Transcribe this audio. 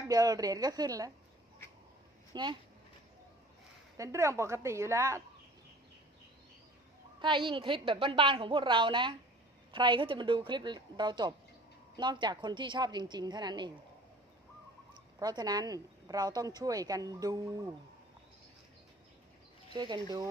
เดียวเหรียญก็ขึ้นแล้ว ไง เป็นเรื่องปกติอยู่แล้ว ถ้ายิ่งคลิปแบบบ้านๆของพวกเรานะ ใครเขาจะมาดูคลิปเราจบ นอกจากคนที่ชอบจริงๆเท่านั้นเอง เพราะฉะนั้นเราต้องช่วยกันดู ช่วยกันดู